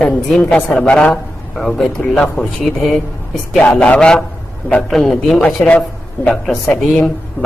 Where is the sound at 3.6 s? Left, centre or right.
Centre.